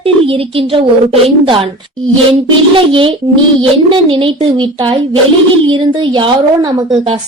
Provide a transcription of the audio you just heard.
இருக்கின்ற ஒரு பெண்தான். என் பிள்ளையே, நீ என்ன நினைத்து விட்டாய்? வெளியில் இருந்து யாரோ நமக்கு